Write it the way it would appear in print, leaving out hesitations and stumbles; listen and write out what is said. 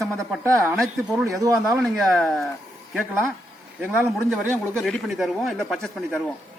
சம்மந்தப்பட்ட அனைத்து பொருள் எதுவாக இருந்தாலும் நீங்கள் கேட்கலாம். எங்களால் முடிஞ்ச வரையும் உங்களுக்கு ரெடி பண்ணி தருவோம், இல்லை பர்ச்சேஸ் பண்ணி தருவோம்.